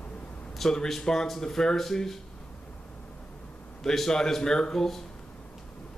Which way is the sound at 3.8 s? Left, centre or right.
Centre.